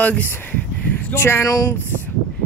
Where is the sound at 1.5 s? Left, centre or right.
Left.